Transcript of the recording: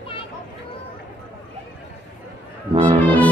(no speech)